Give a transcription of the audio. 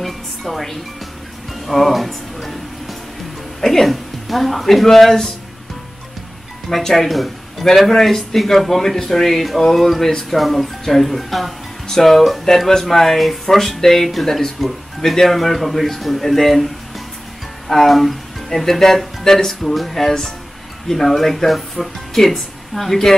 Story. Oh. Story. Again, it was my childhood. Whenever I think of vomit story, it always come of childhood. So that was my first day to that school, Vidya Memorial Public School, and then that school has, like the for kids, you can.